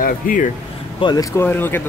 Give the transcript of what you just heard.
Have here. But let's go ahead and look at the